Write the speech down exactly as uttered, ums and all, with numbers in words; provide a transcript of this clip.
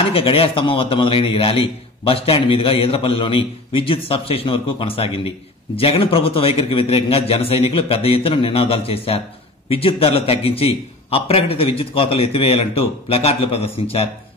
స్థానిక గడియాస్తంభం వద్ద మొదలైన ఈ rally bus stand మీదుగా ఈదరపల్లిలోని విద్యుత్ సబ్ స్టేషన్ వరకు కొనసాగింది. జగన్ ప్రభుత్వ వైఖరికి వ్యతిరేకంగా జన సైనికులు పెద్ద ఎత్తున నినాదాలు చేశారు. విద్యుత్ ధరలు తగ్గించి అప్రకటిత విద్యుత్ కోతలు ఎత్తివేయాలంటూ ప్లకార్డులు ప్రదర్శించారు.